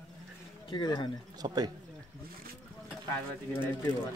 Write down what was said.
के के देखाउने? सबै। के हो?